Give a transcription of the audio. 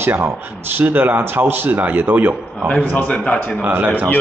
下哈，吃的啦、超市啦也都有。 Life 超市很大间哦。 Life 超市。